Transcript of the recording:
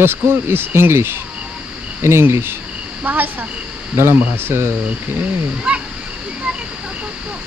Your school is English. In English. Bahasa. Dalam bahasa. Okay.